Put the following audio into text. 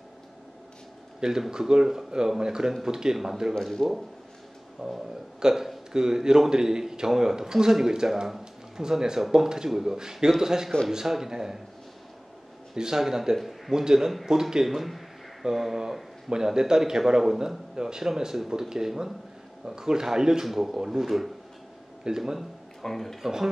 예를 들면 그걸 뭐냐 그런 보드게임을 만들어 가지고 그러니까 그 여러분들이 경험해봤던 풍선 이거 있잖아. 풍선에서 뻥 터지고 이것도 사실 그와 유사하긴 해. 유사하긴 한데 문제는 보드게임은 뭐냐 내 딸이 개발하고 있는 실험에서 보드게임은 그걸 다 알려준 거고 룰을 예를 들면 확률.